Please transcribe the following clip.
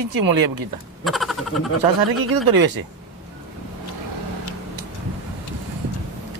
Binci mo lia pa kita. Sadiki kita tu di WC.